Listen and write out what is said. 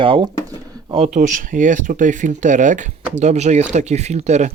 Otóż jest tutaj filterek. Dobrze jest taki filter.